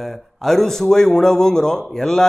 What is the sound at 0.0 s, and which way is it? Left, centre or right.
A man's voice, centre.